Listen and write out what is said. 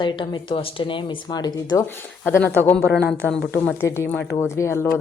Item ಇತ್ತು ಅಷ್ಟೇ miss ಮಾಡಿದ್ದು. ಅದನ್ನು ತೊಗೊಂಬರೋಣ ಅಂತ ಅಂದ್ಬಿಟ್ಟು ಮತ್ತೆ ಡಿಮಾರ್ಟ್ ಹೋದ್ವಿ. ಅಲ್ಲಿ.